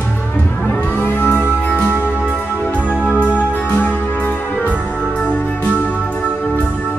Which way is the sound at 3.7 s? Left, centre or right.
Left.